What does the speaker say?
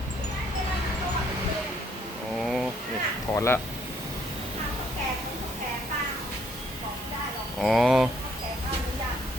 อ๋อนี่ถอดแล้ว อ๋อ แก่ป้าอนุญาต